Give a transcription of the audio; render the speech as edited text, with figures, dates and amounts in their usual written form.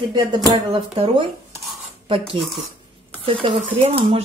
Я добавила второй пакетик. С этого крема можно.